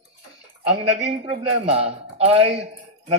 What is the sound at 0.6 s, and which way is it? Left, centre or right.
A man's voice, right.